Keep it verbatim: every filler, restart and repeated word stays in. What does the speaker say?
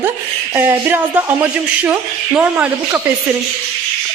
Ee, biraz da amacım şu. Normalde bu kafeslerin